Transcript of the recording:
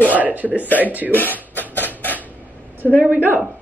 We'll add it to this side too. So there we go.